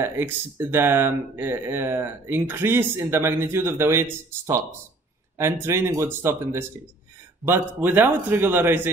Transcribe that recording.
increase in the magnitude of the weights stops, and training would stop in this case. But without regularization,